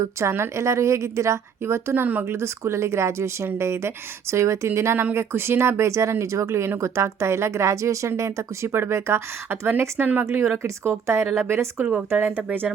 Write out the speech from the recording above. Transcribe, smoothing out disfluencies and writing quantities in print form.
Channel. ಎಲ್ಲರೂ ಹೇಗಿದ್ದೀರಾ? ಇವತ್ತು ನನ್ನ ಮಗಳದು ಸ್ಕೂಲಲ್ಲಿ ಗ್ರ್ಯಾಜುಯೇಷನ್ ಡೇ ಇದೆ. ಸೊ ಇವತ್ತಿನ ದಿನ ನಮಗೆ ಖುಷಿನ ಬೇಜಾರ ನಿಜವಾಗ್ಲೂ ಏನೂ ಗೊತ್ತಾಗ್ತಾ ಇಲ್ಲ. ಗ್ರ್ಯಾಜುಯೇಷನ್ ಡೇ ಅಂತ ಖುಷಿ ಪಡಬೇಕಾ ಅಥವಾ ನೆಕ್ಸ್ಟ್ ನನ್ನ ಮಗಳು ಯೂರೋ ಕಿಡ್ಸ್ಗೆ ಹೋಗ್ತಾ ಇರಲ್ಲ, ಬೇರೆ ಸ್ಕೂಲ್ಗೆ ಹೋಗ್ತಾಳೆ ಅಂತ ಬೇಜಾರು.